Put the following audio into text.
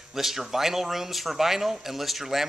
List your vinyl rooms for vinyl and list your laminate.